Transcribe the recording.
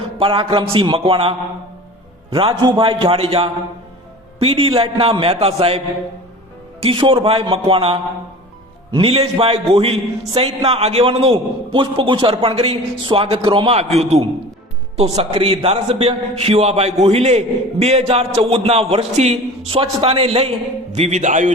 પરાક્રમસિંહ મકવાણા, રાજુભાઈ જાડેજા, પીડી લાઇટના મહેતા સાહેબ, કિશોરભાઈ મકવાણા, નિલેશભાઈ ગોહિલ સહિતના આગેવાનોનું પુષ્પગુચ્છ અર્પણ કરી સ્વાગત કરવામાં આવ્યું હતું. તો સક્રિય ધારાસભ્ય શિવાભાઈ ગોહિલે 2014ના વર્ષથી સ્વચ્છતાને લઈ વિવિધ આયોજન.